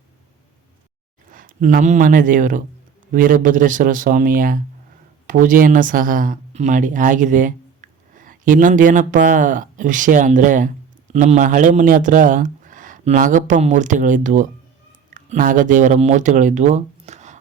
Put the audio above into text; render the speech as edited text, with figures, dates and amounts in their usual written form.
ನಮ್ಮ ಮನೆ ದೇವರು ವೀರಭದ್ರೇಶ್ವರ ಸ್ವಾಮಿಯ ಪೂಜೆಯನ್ನು ಸಹ ಮಾಡಿ ಆಗಿದೆ. ಇನ್ನೊಂದು ಏನಪ್ಪ ವಿಷಯ ಅಂದರೆ, ನಮ್ಮ ಹಳೆ ಮನೆ ಹತ್ರ ನಾಗಪ್ಪ ಮೂರ್ತಿಗಳಿದ್ವು, ನಾಗದೇವರ ಮೂರ್ತಿಗಳಿದ್ವು.